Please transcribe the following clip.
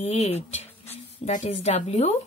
8. That is W.